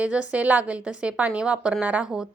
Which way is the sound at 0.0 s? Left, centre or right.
Centre.